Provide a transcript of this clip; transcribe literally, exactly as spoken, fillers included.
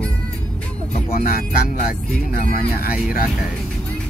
Keponakan lagi namanya Aira guys.